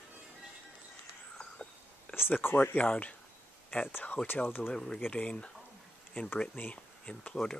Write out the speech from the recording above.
It's the courtyard at Hotel de la Rigadine in Brittany, in